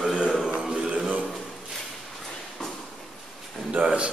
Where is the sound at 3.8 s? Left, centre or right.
Right.